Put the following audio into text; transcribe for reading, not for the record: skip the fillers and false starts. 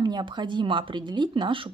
Необходимо определить нашу